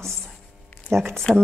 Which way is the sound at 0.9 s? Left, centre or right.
Right.